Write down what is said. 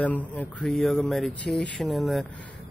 Kriya Yoga meditation in the